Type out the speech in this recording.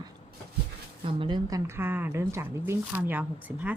เรามาเริ่มกันค่ะ เริ่มจากริบบิ้นความยาว 65